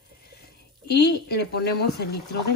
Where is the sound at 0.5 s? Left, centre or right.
Left.